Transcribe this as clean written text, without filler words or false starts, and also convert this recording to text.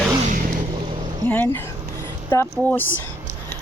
Yan. Tapos,